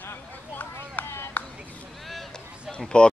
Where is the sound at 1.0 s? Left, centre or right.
Left.